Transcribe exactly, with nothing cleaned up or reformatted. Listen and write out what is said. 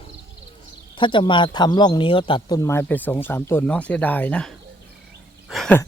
ถ้าจะมาทำร่องนี้ก็ตัดต้นไม้ไปสองสามต้นเนาะเสียดายนะ